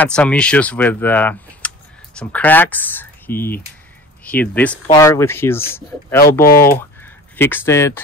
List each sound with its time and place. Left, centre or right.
0.0 s speech: centre
6.4 s speech: left
6.7 s speech: centre